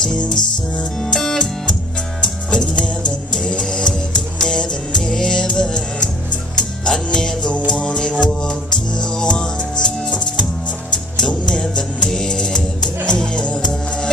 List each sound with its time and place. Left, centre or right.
0.0 s music: centre